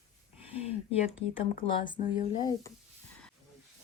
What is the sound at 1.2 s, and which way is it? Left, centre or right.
Speech, centre.